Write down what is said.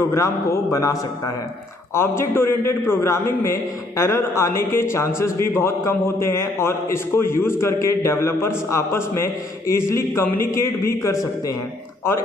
Programme को बना सकता है। Object oriented programming में एरर आने के चांसेस भी बहुत कम होते हैं और इसको यूज़ करके डेवलपर्स आपस में ईजिली कम्युनिकेट भी कर सकते हैं। और।